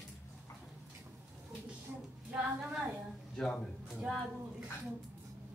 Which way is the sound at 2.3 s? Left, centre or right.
Centre.